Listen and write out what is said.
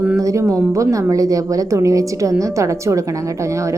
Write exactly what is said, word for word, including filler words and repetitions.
മുമ്പും നമ്മൾ ഇതേപോലെ തുണി വെച്ചിട്ടൊന്ന് തുടച്ചു കൊടുക്കണം കേട്ടോ. ഞാൻ ഓരോ.